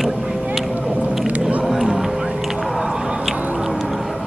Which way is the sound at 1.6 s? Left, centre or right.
Centre.